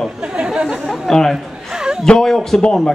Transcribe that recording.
All right. Jag är också barnvakt.